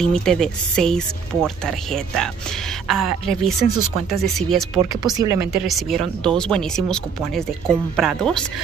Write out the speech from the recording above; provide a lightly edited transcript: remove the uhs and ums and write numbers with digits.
Límite de 6 por tarjeta. Revisen sus cuentas de CVS porque posiblemente recibieron dos buenísimos cupones de compra 2.